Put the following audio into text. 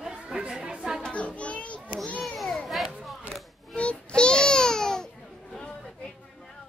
He's very cute. He's cute.